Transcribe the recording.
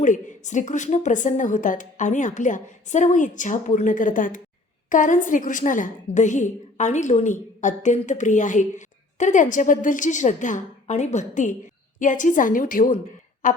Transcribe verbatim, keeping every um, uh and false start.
श्रीकृष्ण प्रसन्न होतात आणि आपल्या सर्व इच्छा पूर्ण करतात. कारण श्रीकृष्णाला दही आणि लोणी अत्यंत प्रिय आहे. तर त्यांच्याबद्दलची श्रद्धा आणि भक्ती याची जाणीव ठेवून.